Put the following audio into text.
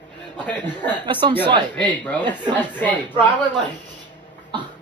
That's some slight. Yo, that's big, bro. That's big. Bro, I went like.